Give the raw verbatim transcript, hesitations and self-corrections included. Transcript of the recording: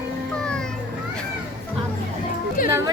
നമ്മൾ.